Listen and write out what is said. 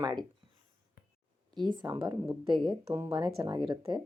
ಮಾಡಿ. ಈ ಸಾಂಬಾರು ಮುದ್ದೆಗೆ ತುಂಬಾ ಚೆನ್ನಾಗಿರುತ್ತೆ.